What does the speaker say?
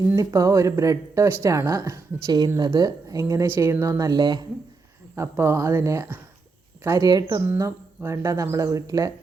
ഇന്നിപ്പോൾ ഒരു ബ്രെഡ് ടോസ്റ്റാണ് ചെയ്യുന്നത്. എങ്ങനെ ചെയ്യുന്നതെന്നല്ലേ? അപ്പോൾ അതിന് കാര്യമായിട്ടൊന്നും വേണ്ട, നമ്മളെ വീട്ടിലെ.